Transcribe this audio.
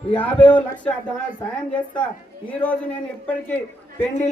50 లక్ష సాయం చేస్తా. ఈ రోజు నేను ఎప్పటికీ పెండి.